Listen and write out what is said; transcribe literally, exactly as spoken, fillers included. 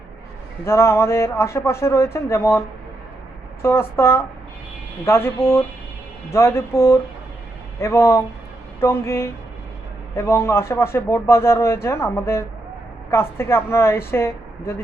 যারা আমাদের আশেপাশে রয়েছেন, যেমন চৌরাস্তা, গাজীপুর, জয়দেবপুর এবং টঙ্গী এবং আশেপাশে বোর্ড বাজার রয়েছেন, আমাদের কাছ থেকে আপনারা এসে যদি।